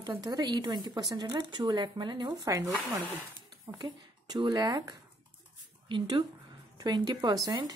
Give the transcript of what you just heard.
ಅಂತಂದರೆ ಈ 20%ನ್ನು 2 ಲ್ಯಾಕ್ ಮೇಲೆ ನೀವು ಫೈಂಡ್ ಔಟ್ ಮಾಡ್ಬೋದು. Okay, 2 lakh into 20%.